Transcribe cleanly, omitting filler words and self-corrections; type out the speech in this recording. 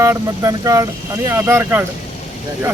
मतदान कार्ड आणि आधार कार्ड.